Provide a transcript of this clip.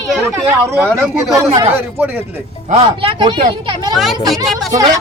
खोटे आरोप बिलकुल करू नका. रिपोर्ट घेतले. हा, खोटे सगळे.